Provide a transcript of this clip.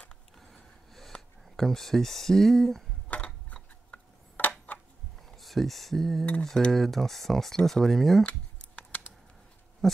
Comme ça ici. Ça ici, dans ce sens-là, ça va aller mieux.